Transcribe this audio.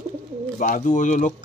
बाजू वो जो लोग।